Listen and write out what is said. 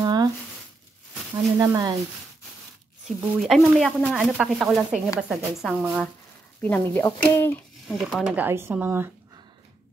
Ano naman, sibuyas. Ay, mamaya ko na nga, ano, pakita ko lang sa inyo basta guys, ang mga pinamili. Okay. Hindi pa ako nag-aayos ng mga.